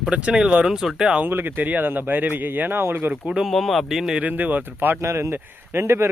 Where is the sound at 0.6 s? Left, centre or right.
Centre.